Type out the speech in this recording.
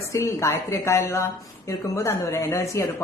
Still Gayatri அக்கா எல்லாம் இருக்கும்போது அந்த ஒரு எனர்ஜி, ஒரு.